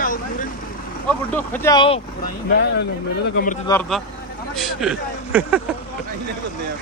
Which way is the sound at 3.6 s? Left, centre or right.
Centre.